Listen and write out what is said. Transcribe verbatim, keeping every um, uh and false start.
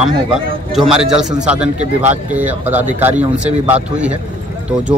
होगा। जो हमारे जल संसाधन के विभाग के पदाधिकारी हैं उनसे भी बात हुई है, तो जो।